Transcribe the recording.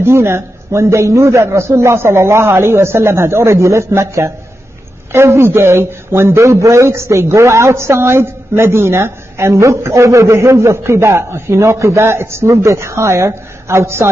Medina, when they knew that Rasulullah sallallahu alaihi wasallam had already left Mecca, every day when day breaks, they go outside Medina and look over the hills of Quba. If you know Quba, it's a little bit higher outside.